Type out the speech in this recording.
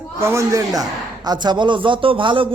Common gender. আচ্ছা বলো, যত ভালো।